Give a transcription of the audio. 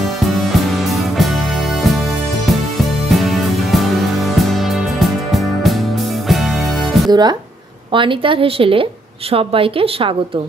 বন্ধুরা, অনিতার হেসেলে সবাইকে স্বাগত।